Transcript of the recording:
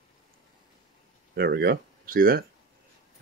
There we go. See that?